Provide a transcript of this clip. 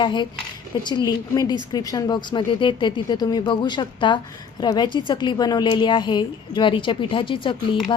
आहेत. त्याची लिंक मी डिस्क्रिप्शन बॉक्समध्ये देते, तिथे तुम्ही बघू शकता. रव्याची चकली बनवलेली आहे, ज्वारीच्या पिठाची चकली.